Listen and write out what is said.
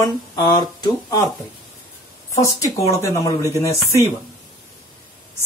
R2, R3. First കോളത്തെ നമ്മൾ വിളിക്കുന്നത് C1.